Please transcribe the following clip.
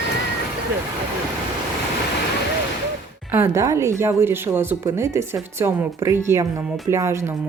А далі я вирішила зупинитися в цьому приємному пляжному